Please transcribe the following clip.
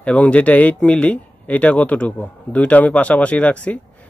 এবং যেটা 8 মিলি এটা কতটুকু, দুইটা আমি পাশাপাশি রাখছি।